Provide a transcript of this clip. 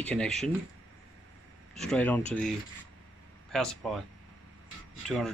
Connection straight onto the power supply, 200.